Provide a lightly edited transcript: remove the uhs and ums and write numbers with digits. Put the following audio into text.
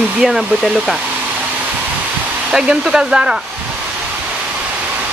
Vieną buteliuką. Ką Gintukas daro?